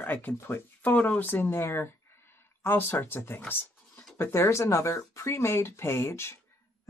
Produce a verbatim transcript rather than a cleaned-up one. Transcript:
I can put photos in there, all sorts of things. But there's another pre-made page.